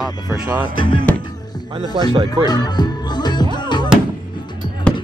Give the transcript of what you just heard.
The first shot. Find the flashlight, quick.